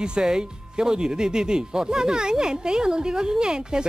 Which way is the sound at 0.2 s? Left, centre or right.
Centre.